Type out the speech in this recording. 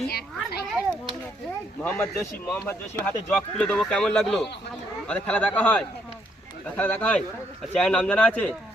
মোহাম্মদ জসিম। মোহাম্মদ জসিম হাতে জগ তুলে দেবো। কেমন লাগলো? আমাদের খেলা দেখা হয়? খেলা দেখা হয়? আর চ্যানেল নাম জানা আছে?